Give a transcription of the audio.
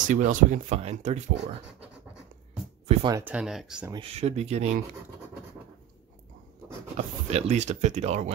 See what else we can find. 34. If we find a 10x, then we should be getting at least a $50 win.